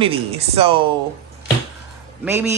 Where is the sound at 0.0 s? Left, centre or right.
Centre.